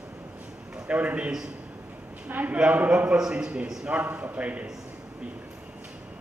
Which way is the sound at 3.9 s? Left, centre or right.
Right.